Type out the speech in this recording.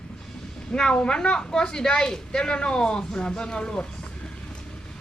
เงามันเนาะก็สิได้แต่ละหนอพุ่นน่ะเบิ่งเอาโลด